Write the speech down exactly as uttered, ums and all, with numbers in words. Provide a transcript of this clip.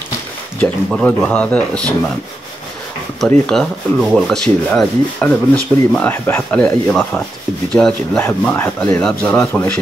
دجاج مبرد، وهذا السمان. الطريقة اللي هو الغسيل العادي، أنا بالنسبة لي ما أحب أحط عليه أي إضافات، الدجاج اللحم ما أحط عليه لا بزارات ولا شيء.